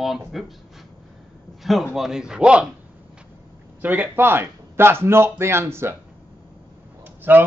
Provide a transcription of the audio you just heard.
1, oops, number 1 is 1. So we get 5. That's not the answer. So